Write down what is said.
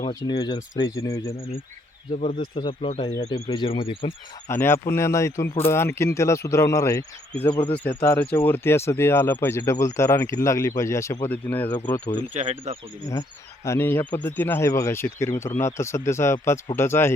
नियोजन, स्प्रेचे नियोजन आणि जबरदस्त असा प्लॉट आहे या टेम्परेचरमध्ये पण. आणि आपण यांना इथून पुढं आणखीन त्याला सुधारवणार आहे की जबरदस्त या ताराच्या वरती असं ते आलं पाहिजे, डबल तार आणखीन लागली पाहिजे, अशा पद्धतीनं याचा ग्रोथ होईल. तुमची हाईट दाखवली. आणि ह्या पद्धतीनं आहे बघा शेतकरी मित्रांनो, आता सध्या 5 फुटाचा आहे.